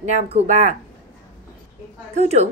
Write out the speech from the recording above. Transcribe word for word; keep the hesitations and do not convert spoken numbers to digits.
Nam-Cuba. Thứ trưởng.